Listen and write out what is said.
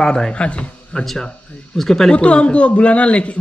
बाद आए? हाँ जी। अच्छा, उसके पहले वो तो हमको बुलाना लेके।